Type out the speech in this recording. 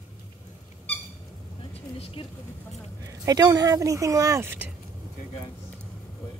I don't have anything left. Okay, guys. Wait.